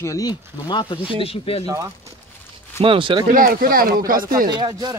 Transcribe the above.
Ali no mato, a gente deixa em pé ali. Mano, será que Cuidado, cuidado, o casteiro.